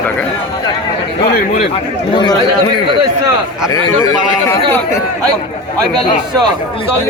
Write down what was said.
টাকা। মনির মনির। মনির ভাই। এই যে। 4200।